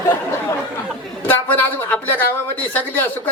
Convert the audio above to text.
तर आपण आज आपल्या गावामध्ये सगळ्या सुख.